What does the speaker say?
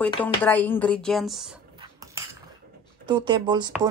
Itong dry ingredients. 2 tablespoon.